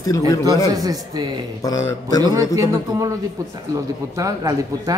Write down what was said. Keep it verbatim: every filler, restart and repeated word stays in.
Entonces, este, para pues yo no entiendo cómo los diputados, los diputados, la diputada.